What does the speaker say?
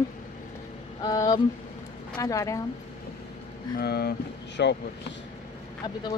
कहाँ जा रहे हैं हम? शॉपर्स। अभी तो वो।